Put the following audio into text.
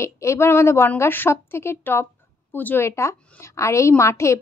এবার আমাদের বনগাঁর সব থেকে টপ পুজো এটা। আর এই মাঠে।